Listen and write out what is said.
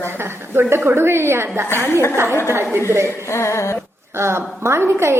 ದೊಡ್ಡ ಕೊಡುಗೆಯ ದಾನಿ ಅಂತ ಆಯ್ತು ಹಾಗಿದ್ರೆ. ಮಾವಿನಕಾಯಿ.